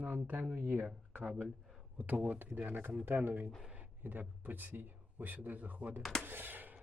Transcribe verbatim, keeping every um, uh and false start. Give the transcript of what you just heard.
На антенну є кабель. Ото от іде на антенну, він іде по цій, ось сюди заходить.